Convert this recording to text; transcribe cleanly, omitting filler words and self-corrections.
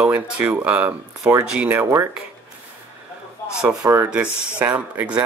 Go into 4G network. So for this example,